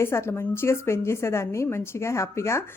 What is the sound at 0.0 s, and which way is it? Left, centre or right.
A woman's voice, left.